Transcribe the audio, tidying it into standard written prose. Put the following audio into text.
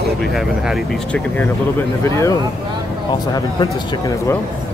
We'll be having the Hattie B's chicken here in a little bit in the video, and also having Prince's chicken as well.